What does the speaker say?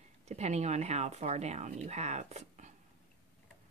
depending on how far down you have.